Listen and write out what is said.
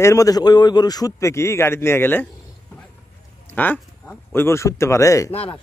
এর মধ্যে ওই গরু শুতবে কি গাড়িতে নিয়ে গেলে? হ্যাঁ, ওই গরু শুততে পারে? না না।